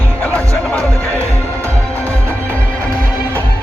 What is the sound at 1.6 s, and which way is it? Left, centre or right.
Music, right.